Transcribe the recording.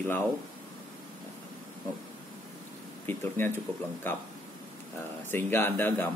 Silau, fiturnya cukup lengkap, sehingga Anda